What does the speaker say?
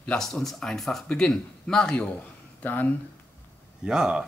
Lasst uns einfach beginnen. Mario, dann. Ja.